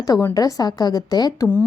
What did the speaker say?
ತೊಗೊಂಡ್ರೆ ಸಾಕಾಗುತ್ತೆ. ತುಂಬ.